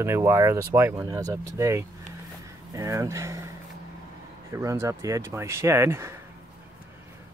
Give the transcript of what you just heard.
A new wire, this white one, as of today, and it runs up the edge of my shed.